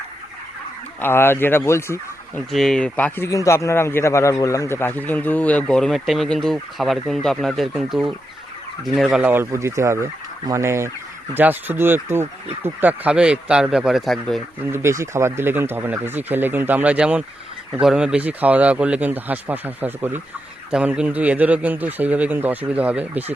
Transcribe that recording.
আর যেটা বলছি যে পাখির কিন্তু আপনারা, আমি যেটা বারবার বললাম যে পাখির কিন্তু গরমের টাইমে কিন্তু খাবার কিন্তু আপনাদের কিন্তু দিনের বেলা অল্প দিতে হবে, মানে জাস্ট শুধু একটু টুকটাক খাবে তার ব্যাপারে থাকবে, কিন্তু বেশি খাবার দিলে কিন্তু হবে না। বেশি খেলে কিন্তু আমরা যেমন গরমে বেশি খাওয়া দাওয়া করলে কিন্তু হাঁসফাঁস হাঁসফাঁস করি, তেমন কিন্তু এদেরও কিন্তু সেইভাবে কিন্তু অসুবিধা হবে বেশি।